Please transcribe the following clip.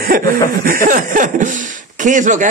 ¿Qué es lo que ha